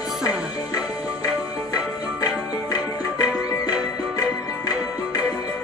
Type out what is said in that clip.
Summer.